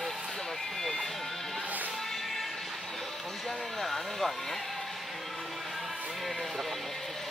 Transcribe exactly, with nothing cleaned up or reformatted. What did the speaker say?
진짜 맛있는 거 있어. 경기하는 날 아는 거 아니야? 오늘은.